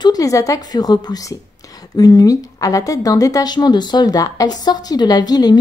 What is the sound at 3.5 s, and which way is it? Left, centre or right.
A woman's voice, left.